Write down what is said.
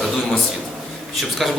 Радуємо світ. Щоб, скажімо,